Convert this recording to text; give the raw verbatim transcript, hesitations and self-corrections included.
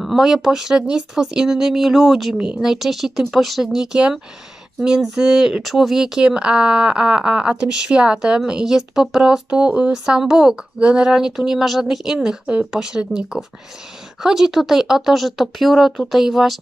Moje pośrednictwo z innymi ludźmi, najczęściej tym pośrednikiem między człowiekiem a, a, a, a tym światem jest po prostu sam Bóg. Generalnie tu nie ma żadnych innych pośredników. Chodzi tutaj o to, że to pióro tutaj właśnie